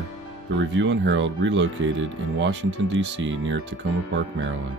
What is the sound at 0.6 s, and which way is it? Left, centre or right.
Speech, right.